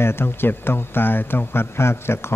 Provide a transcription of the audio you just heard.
ต้องเจ็บต้องตายต้องพลัดพรากจาก